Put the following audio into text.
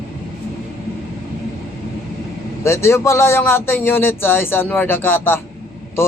So ito yung pala yung ating unit size, Onward Hakata.